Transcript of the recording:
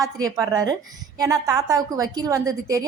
ஆச்சரியப்படுறாரு. ஏன்னா தாத்தாவுக்கு வக்கீல் வந்தது தெரியும்.